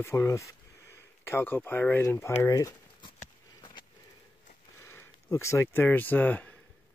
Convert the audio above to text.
The form of chalcopyrite and pyrite. Looks like there's